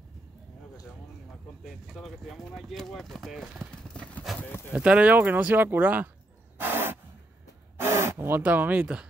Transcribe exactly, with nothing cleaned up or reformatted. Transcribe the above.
Mira lo que se llama un animal contento. Esto es lo que se llama una yegua de pesebre. Esta era yegua que no se iba a curar. ¿Cómo está, mamita?